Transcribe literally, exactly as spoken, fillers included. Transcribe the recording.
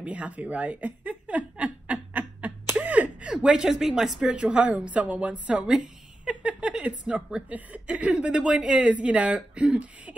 Be happy, right? Waitrose being my spiritual home, someone once told me. It's not real. But the point is, you know,